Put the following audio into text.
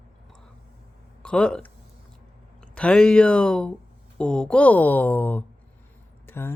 달려오고.